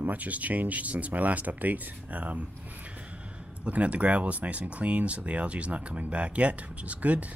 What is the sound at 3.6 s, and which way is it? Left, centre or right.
Speech, right.